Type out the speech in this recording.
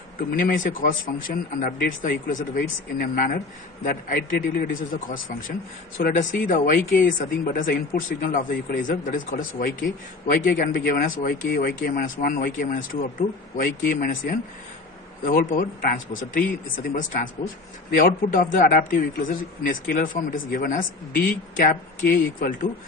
To minimize a cost function and updates the equalizer weights in a manner that iteratively reduces the cost function. So let us see the yk is nothing but as the input signal of the equalizer, that is called as yk. Yk can be given as yk, yk minus 1, yk minus 2 up to yk minus n, the whole power transpose. So T is nothing but as transpose. The output of the adaptive equalizer in a scalar form, it is given as d cap k equal to